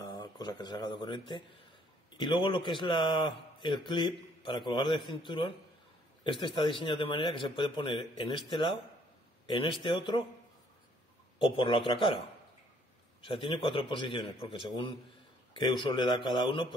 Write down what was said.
Cosa que se haga de corriente. Y luego lo que es el clip para colgar del cinturón, este está diseñado de manera que se puede poner en este lado, en este otro o por la otra cara. O sea, tiene cuatro posiciones, porque según qué uso le da cada uno, pues.